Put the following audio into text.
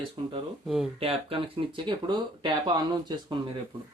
చేసుకుంటారు. Tap connection ఇచ్చాక ఎప్పుడు ట్యాప్ ఆన్ ఉంచేసుకోండి మీరు ఎప్పుడు.